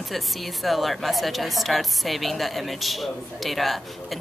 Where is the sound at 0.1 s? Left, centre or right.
Centre.